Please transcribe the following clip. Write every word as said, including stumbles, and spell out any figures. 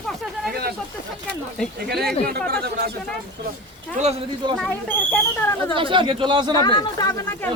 প্রশাসন এরকম করতেছেন কেন? এখানে নাটক করা যাবে না, আসেন, চলে আসেন, চলে আসেন, এদিকে চলে আসেন। না, এটা কেন দাঁড়ানো যাবে না? এদিকে চলে আসেন আপনি। দাঁড়ানো যাবে না কেন?